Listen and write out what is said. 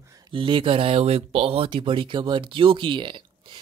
लेकर आया हूँ एक बहुत ही बड़ी खबर जो कि है।